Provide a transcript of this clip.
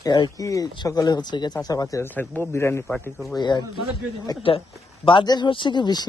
আর কি। সকলে হচ্ছে গিয়ে চাচা বাচ্চা থাকবো, বিরিয়ানি পার্টি করবো, এই আর কি। একটা বাজেট হচ্ছে কি বেশি।